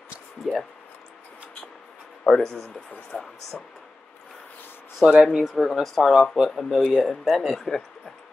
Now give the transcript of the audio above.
Yeah. Or this isn't the first time. Something. So that means we're going to start off with Amelia and Bennett.